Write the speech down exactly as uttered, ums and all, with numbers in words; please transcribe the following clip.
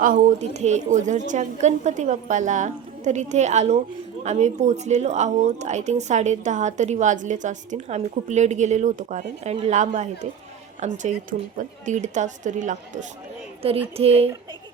आहोत इथे ओझरच्या गणपती बाप्पाला. तर इथे आलो आम्ही, पोहोचलेलो आहोत. I think साडे दहा तरी वाजलेच असतील. आम्ही खूप लेट गेलेलो होतो कारण अँड लांब आहे ते आमच्या इथून पण दीड तास तरी लागतोच. तर इथे.